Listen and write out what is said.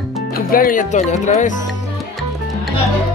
Cumpleaños ya Toña, otra vez.